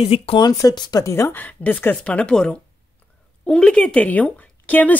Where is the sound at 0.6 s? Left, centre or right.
Left.